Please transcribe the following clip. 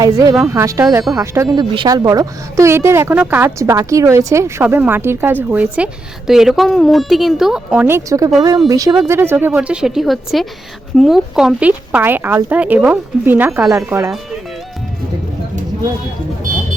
সাইজে। এবং হাঁসটাও দেখো, হাঁসটাও কিন্তু বিশাল বড়। তো এটার এখনও কাজ বাকি রয়েছে, সবে মাটির কাজ হয়েছে। তো এরকম মূর্তি কিন্তু অনেক চোখে পড়বে এবং বেশিরভাগ যেটা চোখে পড়ছে সেটি হচ্ছে মুখ কমপ্লিট, পায়ে আলতা এবং বিনা কালার করা।